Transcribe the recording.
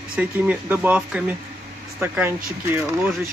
Всякими добавками, стаканчики, ложечки.